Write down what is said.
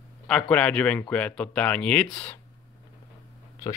Akorát, že venku je totální hic, což